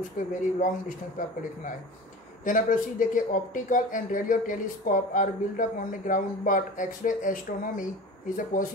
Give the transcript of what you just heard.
उसको very long distance पे आपको लिखना है। Then આપણે सी देखिए, optical and radio telescope are build up on the ground, but X-ray astronomy is a possible.